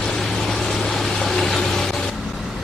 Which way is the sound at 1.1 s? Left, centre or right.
Centre.